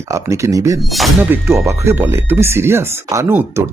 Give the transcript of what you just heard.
আপনি কি নিবেন? আহনাফ একটু অবাক হয়ে বলে, তুমি সিরিয়াস? আনু উত্তর